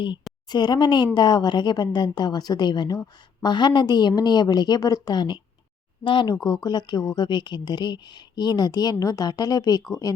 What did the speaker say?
ಸೆರೆಮನೆಯಿಂದ ಹೊರಗೆ ಬಂದಂಥ ವಸುದೇವನು ಮಹಾನದಿ ಯಮುನೆಯ ಬಳಿಗೆ ಬರುತ್ತಾನೆ. ನಾನು ಗೋಕುಲಕ್ಕೆ ಹೋಗಬೇಕೆಂದರೆ ಈ ನದಿಯನ್ನು ದಾಟಲೇಬೇಕು.